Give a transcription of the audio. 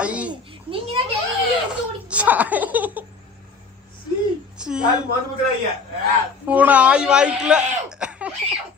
நீங்க தான் டெய்லி வந்து குடிக்கிறீங்க. யாரும் மருந்து ஊத்துறாங்க. பூனை ஆய் வாய்க்கல.